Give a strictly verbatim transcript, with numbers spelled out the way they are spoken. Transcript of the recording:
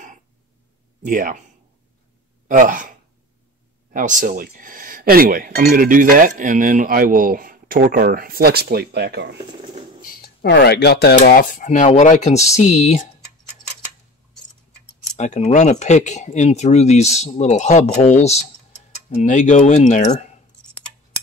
Yeah. Ugh. How silly. Anyway, I'm gonna do that, and then I will torque our flex plate back on. All right, got that off. Now what I can see, I can run a pick in through these little hub holes, and they go in there.